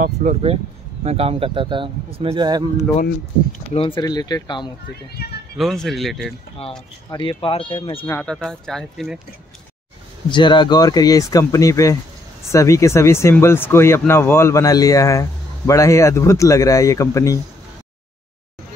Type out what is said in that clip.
Top floor पे मैं काम करता था। उसमें जो है लोन से रिलेटेड काम होते थे। लोन से रिलेटेड? हाँ। और ये पार्क है, मैं इसमें आता था चाय पीने। जरा गौर करिए इस कंपनी पे, सभी के सभी सिंबल्स को ही अपना वॉल बना लिया है। बड़ा ही अद्भुत लग रहा है ये कंपनी।